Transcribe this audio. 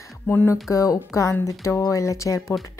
முன்னுக்கு உட்காந்துட்டோ இல்லை சேர் போட்டுட்டு.